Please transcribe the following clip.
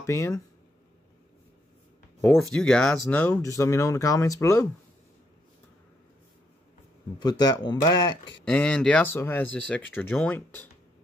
In. Or if you guys know, just let me know in the comments below. We'll put that one back. And he also has this extra joint.